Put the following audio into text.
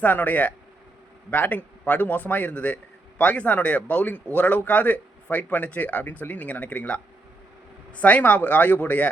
பாகிஸ்தானுடைய பேட்டிங் படு மோசமாக இருந்தது. பாகிஸ்தானுடைய பவுலிங் ஓரளவுக்காவது ஃபைட் பண்ணுச்சு அப்படின்னு சொல்லி நீங்கள் நினைக்கிறீங்களா? சைம் ஆயூபுடைய